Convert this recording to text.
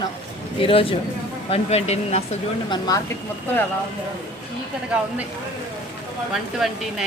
ఈరోజు 129. అసలు చూడండి మన మార్కెట్ మొత్తం ఎలా ఉందో, చీకటిగా ఉంది. 129.